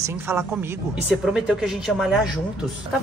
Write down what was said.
Sem falar comigo. E você prometeu que a gente ia malhar juntos. Tá.